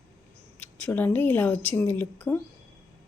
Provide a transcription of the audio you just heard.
చూడండి, ఇలా వచ్చింది లుక్.